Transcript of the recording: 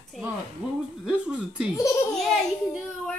No, what was this? Was a T. Yeah, you can do it.